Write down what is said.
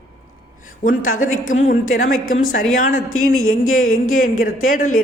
உன் தகுதிக்கும் உன் திறமைக்கும் சரியான தீனி எங்கே எங்கே என்கிற தேடல்.